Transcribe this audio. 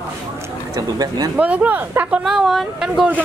Ajeng tumbas dengan. Mboten, kula takon mawon. Kan kula.